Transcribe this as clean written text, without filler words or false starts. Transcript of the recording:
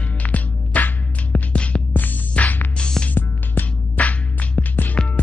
(no speech)